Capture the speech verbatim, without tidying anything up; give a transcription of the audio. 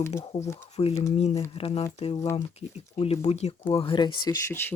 Вибухову хвилю, міни, гранати, уламки і кулі, будь-яку агресію, що